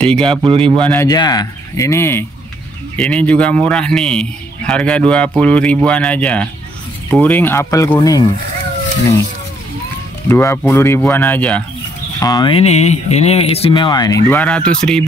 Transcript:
30 ribuan aja. Ini juga murah nih. Harga 20 ribuan aja. Puring apel kuning. Nih. 20 ribuan aja. Oh, ini istimewa ini. 200.000.